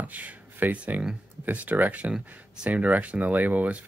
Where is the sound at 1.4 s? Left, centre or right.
Right.